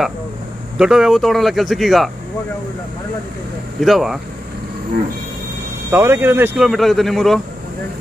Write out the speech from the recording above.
ದೊಡ್ಡವು ಯಾವ ತೊಗೊಳಲ್ಲ ಕೆಲ್ಸಕ್ಕೀಗ? ಇದಾವ? ತಾವರೆಕೆರೆಯಿಂದ ಎಷ್ಟು ಕಿಲೋಮೀಟರ್ ಆಗುತ್ತೆ ನಿಮ್ಮೂರು?